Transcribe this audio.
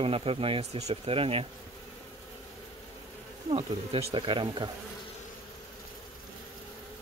Na pewno jest jeszcze w terenie. No tutaj też taka ramka.